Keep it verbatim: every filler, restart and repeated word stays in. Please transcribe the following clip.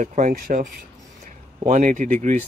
The crankshaft one eighty degrees.